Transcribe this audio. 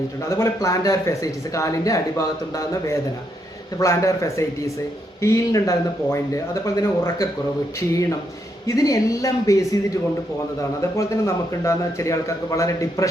അതുപോലെ plantar fasciitis, കാലിൻ്റെ അടിഭാഗത്തുണ്ടാകുന്ന വേദന, പ്ലാന്റാർ ഫെസൈറ്റീസ്, ഹീലിനുണ്ടാകുന്ന പോയിന്റ്, അതുപോലെ തന്നെ ഉറക്കക്കുറവ്, ക്ഷീണം, ഇതിനെല്ലാം ബേസ് ചെയ്തിട്ട് കൊണ്ട് പോകുന്നതാണ്. അതേപോലെ തന്നെ നമുക്കുണ്ടാകുന്ന ചില ആൾക്കാർക്ക് വളരെ ഡിപ്രഷൻ.